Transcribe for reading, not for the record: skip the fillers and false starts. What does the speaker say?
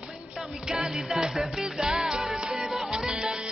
Aumenta mi calidad de vida. Yo recibo orientación.